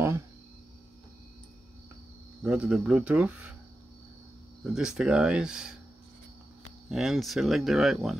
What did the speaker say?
Go to the Bluetooth, to this guys, and select the right one.